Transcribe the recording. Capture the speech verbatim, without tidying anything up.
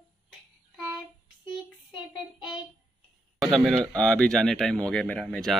Five, six, seven, eight. तो मेरा अभी जाने टाइम हो गया मेरा, मैं जा।